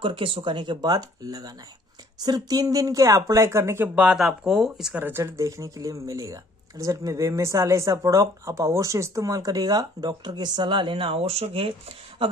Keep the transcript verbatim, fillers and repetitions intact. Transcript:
करके सुखाने के बाद लगाना है। सिर्फ तीन दिन के अप्लाई करने के बाद आपको इसका रिजल्ट देखने के लिए मिलेगा। रिजल्ट में बेमिसाल ऐसा प्रोडक्ट आप अवश्य इस्तेमाल करिएगा। डॉक्टर की सलाह लेना आवश्यक है।